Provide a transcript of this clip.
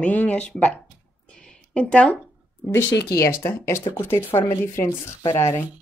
Linhas. Bem, então, deixei aqui esta. Esta cortei de forma diferente, se repararem.